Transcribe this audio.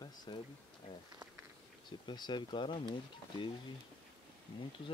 Você percebe claramente que teve muitos.